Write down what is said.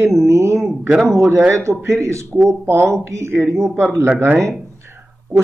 नीम गर्म हो जाए तो फिर इसको पाँव की एड़ियों पर लगाएं।